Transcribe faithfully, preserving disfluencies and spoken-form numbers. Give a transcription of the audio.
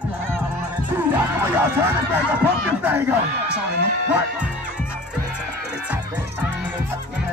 Two, y'all, come on, y'all, turn this thing up, pump this thing up. What?